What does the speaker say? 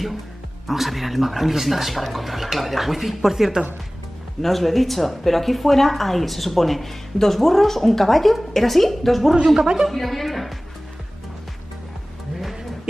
Vamos a mirar el dormitorio. Para encontrar la clave de la wifi. Por cierto, no os lo he dicho, pero aquí fuera hay, se supone, dos burros, un caballo. ¿Era así? ¿Dos burros y un caballo? Mira, mira, mira.